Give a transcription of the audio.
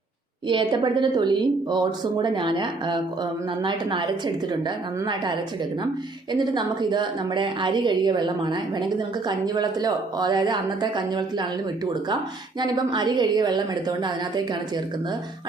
ഈ ഏത്തപ്പഴത്തിന്റെ തൊലിയും ഓട്സും കൂടെ ഞാൻ നന്നായിട്ടൊന്ന് അരച്ചെടുത്തിട്ടുണ്ട്. നന്നായിട്ട് അരച്ചെടുക്കണം. എന്നിട്ട് നമുക്കിത് നമ്മുടെ അരി കഴുകിയ വെള്ളമാണ്. വേണമെങ്കിൽ നിങ്ങൾക്ക് കഞ്ഞിവെള്ളത്തിലോ, അതായത് അന്നത്തെ കഞ്ഞിവെള്ളത്തിലാണെങ്കിലും ഇട്ട് കൊടുക്കാം. ഞാനിപ്പം അരി കഴുകിയ വെള്ളം എടുത്തുകൊണ്ട് അതിനകത്തേക്കാണ് ചേർക്കുന്നത്.